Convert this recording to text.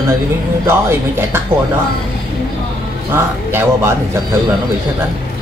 Nên đó thì mới chạy tắt qua đó. Đó, chạy qua bển thì thật sự là nó bị sét đánh.